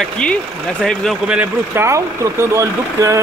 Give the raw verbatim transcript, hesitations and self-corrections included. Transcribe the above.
Aqui, nessa revisão, como ela é brutal, trocando óleo do câmbio.